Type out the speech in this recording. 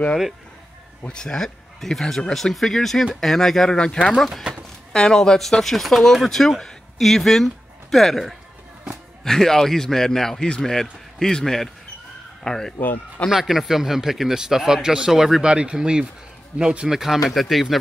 About it. What's that? Dave has a wrestling figure in his hand, and I got it on camera, and all that stuff just fell over too. Even better. Oh, he's mad now. He's mad. He's mad. All right, well, I'm not going to film him picking this stuff up just so everybody can leave notes in the comment that Dave never